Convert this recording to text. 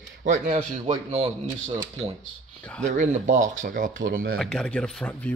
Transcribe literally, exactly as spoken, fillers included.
Right now, she's waiting on a new set of points. God. They're in the box. I gotta put them in. I gotta get a front view.